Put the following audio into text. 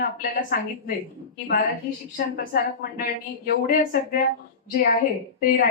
आपल्याला सांगितले की बालाजी शिक्षण प्रसारक मंडळनी एवढ्या सगळ्या जे आहे ते.